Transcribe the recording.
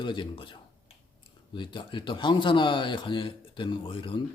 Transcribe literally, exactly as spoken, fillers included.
떨어지는 거죠. 그래서 일단, 일단 항산화에 관여되는 오일은.